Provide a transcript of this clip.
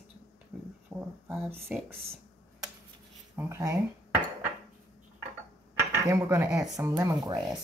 2, 3, 4, 5, 6. Okay. Then we're going to add some lemongrass.